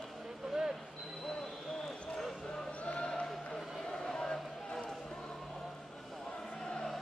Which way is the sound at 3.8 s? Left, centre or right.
Centre.